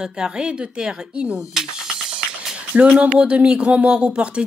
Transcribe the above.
carrés de terre inondée. Le nombre de migrants morts ou portés